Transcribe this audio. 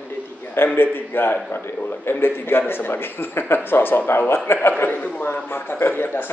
MD3. MD3, MKDU lagi, MD3 dan sebagainya. Sok-sok tahuan. Itu mata kuliah dasar.